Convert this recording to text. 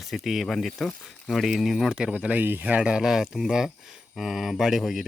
ಸ್ಥಿತಿ ಬಂದಿತ್ತು. ನೋಡಿ, ನೀವು ನೋಡ್ತಿರ್ಬೋದಲ್ಲ, ಈ ಹ್ಯಾಡೆಲ್ಲ ತುಂಬ ಬಾಡಿ ಹೋಗಿದೆ.